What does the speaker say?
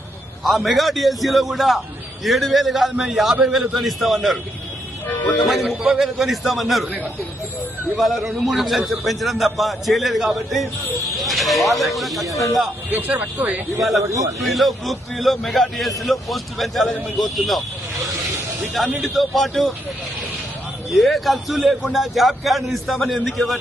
ఆ మెగా డిఎస్సిలో కూడా 7,000 కాదు, మేము 50,000తో ఇస్తామన్నారు. కొంతమంది 30,000తో ఇస్తామన్నారు. ఇవాళ 2-3 వేలు పెంచడం తప్ప చేయలేదు. కాబట్టి వాళ్ళకు కూడా ఖచ్చితంగా ఇవాళ గ్రూప్ 2లో మెగా డిఎస్సిలో పోస్టులు పెంచాలని మేము కోరుతున్నాం. వీటన్నిటితో పాటు ఏ ఖర్చు లేకుండా జాబ్ క్యాలెండర్ ఇస్తామని ఎందుకు?